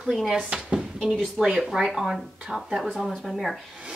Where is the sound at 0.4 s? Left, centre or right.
Right.